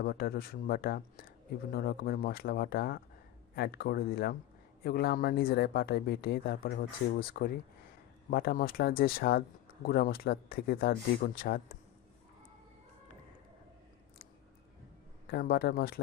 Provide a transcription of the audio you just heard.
বাটা, রসুন বাটা, বিভিন্ন রকমের মশলা বাটা অ্যাড করে দিলাম। এগুলো আমরা নিজেরাই পাটায় বেটে তারপরে হচ্ছে ইউজ করি। বাটা মশলার যে স্বাদ, গুঁড়া মশলার থেকে তার দ্বিগুণ স্বাদ। কারণ বাটা মশলা।